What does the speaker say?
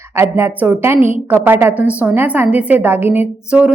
अज्ञात चोरट्यांनी कपाटातून सोन्या चांदीचे दागिने चोरून.